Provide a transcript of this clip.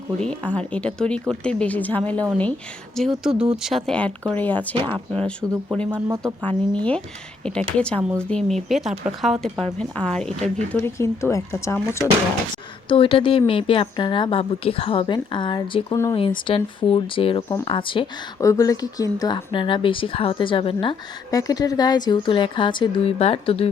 করি। আর এটা তৈরি করতে বেশি ঝামেলাও নেই, যেহেতু দুধ সাথে অ্যাড করেই আছে। আপনারা শুধু পরিমাণ মতো পানি নিয়ে এটাকে চামচ দিয়ে মেপে তারপর খাওয়াতে পারবেন। আর এটার ভিতরে কিন্তু একটা চামচও দেওয়া আছে, তো ওইটা দিয়ে মেপে আপনারা বাবুকে খাওয়াবেন। আর যে কোনো ইনস্ট্যান্ট ফুড যে এরকম আছে ওইগুলোকে কিন্তু আপনারা বেশি খাওয়াতে যাবেন না। প্যাকেটের গায়ে যেহেতু লেখা আছে দুইবার, তো দুই।